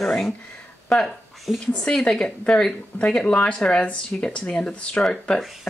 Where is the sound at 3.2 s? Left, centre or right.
Left.